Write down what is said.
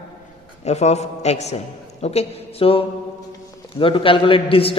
F of xi. Okay, so you have to calculate this.